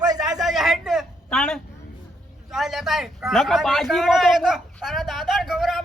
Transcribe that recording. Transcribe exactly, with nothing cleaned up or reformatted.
ભાઈ જા જા હેડ ને. તાણે જા લેતા આય. નકર બાજીમાં તો તારા દાદાને ખબર.